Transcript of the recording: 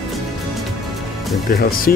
Tem um terracinho.